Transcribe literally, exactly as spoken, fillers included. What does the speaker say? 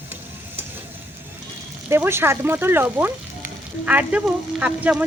দেবো স্বাদ মতো লবণ, আর দেবো হাফ চামচ।